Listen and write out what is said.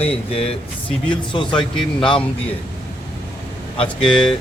যে সিভিল সোসাইটির নাম দিয়ে আজকে।